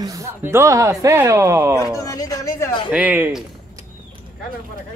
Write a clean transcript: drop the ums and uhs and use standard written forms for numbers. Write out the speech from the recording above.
2-0. Sí.